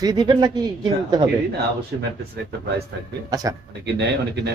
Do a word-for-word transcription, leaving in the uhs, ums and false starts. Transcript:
Free দিবেন নাকি কিনে নিতে হবে? ফ্রি না, অবশ্যই ম্যাট্রেসের একটা প্রাইস থাকবে। আচ্ছা। অনেকে নেয়, অনেকে নেয়।